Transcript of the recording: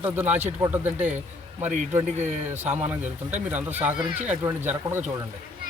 కొట్టొద్దు, నా చెట్టు కొట్టొద్దు అంటే మరి ఇటువంటి సామానం జరుగుతుంటే మీరు అందరూ సహకరించి అటువంటి జరగకుండా చూడండి.